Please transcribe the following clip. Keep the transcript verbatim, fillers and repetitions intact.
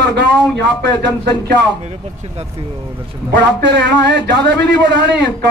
गांव यहाँ पे जनसंख्या बढ़ाते रहना है, ज्यादा भी नहीं बढ़ानी।